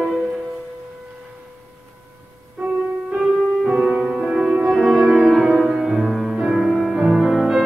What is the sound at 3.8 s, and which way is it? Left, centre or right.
Music, centre.